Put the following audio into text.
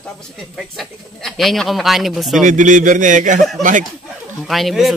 Yan yung kamukha ni Busog. Dinideliver niya, eka. Mike. Kamukha ni Busog.